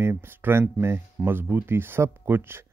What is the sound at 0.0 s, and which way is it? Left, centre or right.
Speech, right.